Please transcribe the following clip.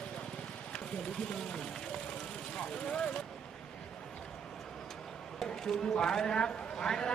ชูมือขวานะครับขวา